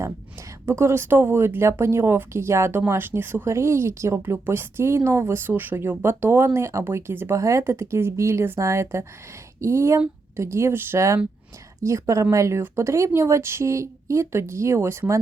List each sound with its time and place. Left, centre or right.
0.6 s speech: right
7.3 s speech: right